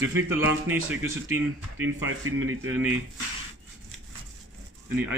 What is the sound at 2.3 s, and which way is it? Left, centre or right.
Speech, right.